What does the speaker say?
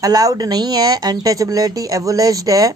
Allowed नहीं है, untouchability एबोलिश्ड है।